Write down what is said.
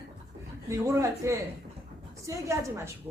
근데 이거를 할 때 세게 하지 마시고.